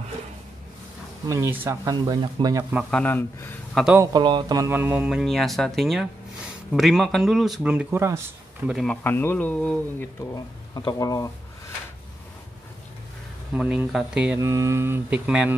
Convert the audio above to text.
Menyisakan banyak-banyak makanan. Atau kalau teman-teman mau menyiasatinya, beri makan dulu sebelum dikuras, beri makan dulu gitu. Atau kalau meningkatin pigmen.